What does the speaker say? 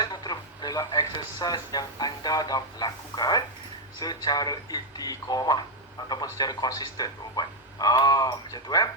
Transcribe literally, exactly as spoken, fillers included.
Yang terbaik adalah exercise yang anda dapat lakukan secara istiqomah ataupun secara konsisten, tuan-puan. Ah, macam tu eh.